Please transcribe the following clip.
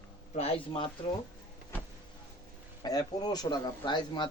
Price মাত্র 1500 টাকা, price মাত্র।